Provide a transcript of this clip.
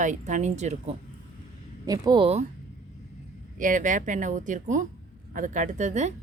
தணிஞ்சிருக்கும். இப்போது வேப்ப எண்ணெய் ஊற்றிருக்கோம். அதுக்கு அடுத்தது.